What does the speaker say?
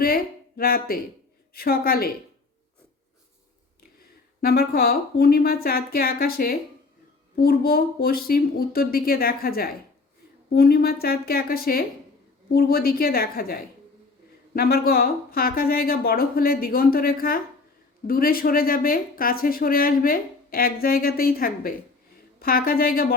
রাতে, সকালে। নাম্বার খ, পূর্ণিমা চাঁদকে আকাশে পূর্ব, পশ্চিম, উত্তর দিকে দেখা যায়। পূর্ণিমার চাঁদকে আকাশে পূর্ব দিকে দেখা যায়। নাম্বার গ, ফাঁকা জায়গা বড় হলে দিগন্ত রেখা দূরে সরে যাবে, কাছে সরে আসবে, এক জায়গাতেই থাকবে। ফাঁকা জায়গা।